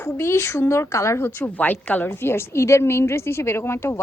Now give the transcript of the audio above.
খুবই সুন্দর কালার হচ্ছে white colour viewers. ঈদের মেইন ড্রেস হিসেবে এরকম একটা।